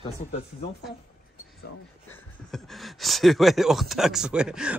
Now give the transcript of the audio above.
Toute façon, t'as 6 enfants. C'est ouais, hors taxe, ouais.